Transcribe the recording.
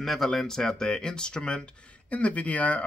Never lends out their instrument. In the video,